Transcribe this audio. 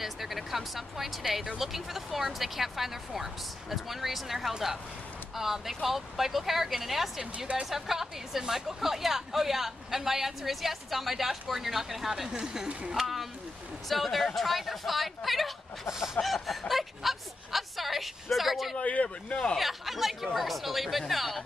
Is they're going to come some point today. They're looking for the forms. They can't find their forms. That's one reason they're held up. They called Michael Carrigan and asked him, do you guys have copies? And Michael called, yeah, oh yeah. And my answer is yes, it's on my dashboard and you're not going to have it. So they're trying to find, I know, like, I'm sorry, Sergeant. There's one right here, but no. Yeah, I like you personally, but no.